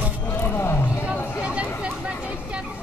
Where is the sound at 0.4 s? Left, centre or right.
Left.